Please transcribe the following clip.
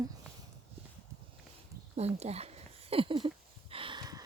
เบิ่งจ้ะ